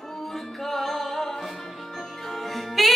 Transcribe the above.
Turca.